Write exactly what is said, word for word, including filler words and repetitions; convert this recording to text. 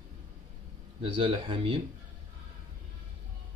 لا زال حاميا.